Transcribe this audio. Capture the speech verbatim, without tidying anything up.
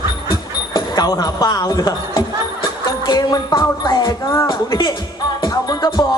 เกาหาป้ามึงเหรอ กางเกงมันเป้าแตกอ่ะ พวกนี้ เอามึงก็บอก